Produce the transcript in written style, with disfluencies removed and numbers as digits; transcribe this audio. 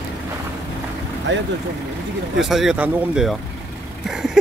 타이어들 좀 움직이는 거. 이 사이가 다 녹음돼요.